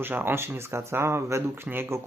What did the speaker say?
Że on się nie zgadza. Według niego